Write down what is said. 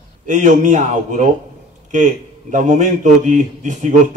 E io mi auguro che da un momento di difficoltà.